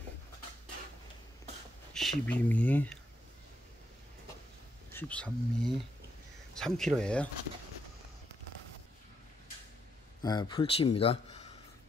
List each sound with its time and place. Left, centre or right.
2.0 s speech: centre
4.9 s speech: centre
10.2 s speech: centre